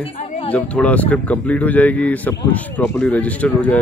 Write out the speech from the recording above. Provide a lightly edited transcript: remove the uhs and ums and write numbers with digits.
जब थोड़ा script complete हो जाएगी, सब कुछ प्रॉपरली रजिस्टर हो जाएगा।